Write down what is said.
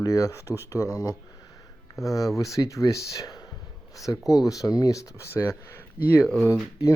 В ту сторону. Висить все колесо, міст, все. І